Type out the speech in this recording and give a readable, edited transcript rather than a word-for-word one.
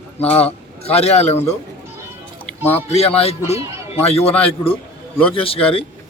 నా కార్యాలయంలో మా ప్రియ నాయకుడు, మా యువ నాయకుడు లోకేష్ గారి